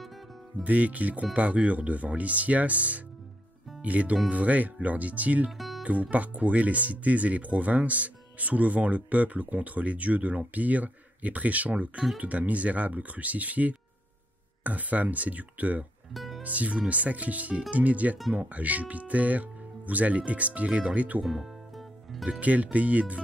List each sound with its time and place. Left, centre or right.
0.7 s speech: right
5.6 s music: centre
5.9 s speech: right
16.1 s music: centre
16.4 s speech: right
21.3 s music: centre
22.4 s speech: right